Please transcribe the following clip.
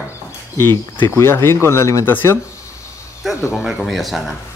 ¿Y te cuidas bien con la alimentación? Trato de comer comida sana.